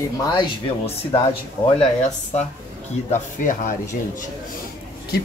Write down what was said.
Mais velocidade. Olha essa aqui da Ferrari, gente. Que